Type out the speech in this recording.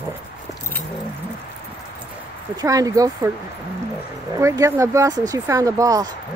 We're trying to go for, we're getting the bus and she found the ball.